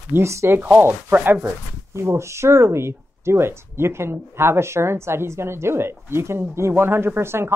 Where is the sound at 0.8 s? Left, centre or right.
Right.